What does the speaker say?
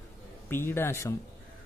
P ഡാഷും.